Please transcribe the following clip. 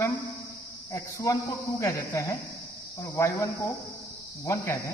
हम x1 को 2 कह देते हैं और y1 को 1 कहते हैं।